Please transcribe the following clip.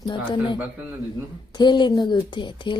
નતો ને. બાકીનું દૂધનું. થેલીનું દૂધ છે, થેલી.